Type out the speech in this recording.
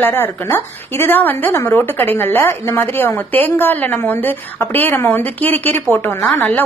கலரா இருக்குன்னு. இதுதான் வந்து நம்ம ரோட்டு கடைகள்ல இந்த மாதிரி அவங்க தேங்காய்ல நம்ம வந்து அப்படியே நம்ம வந்து கீறி கீறி போட்டோம்னா நல்லா.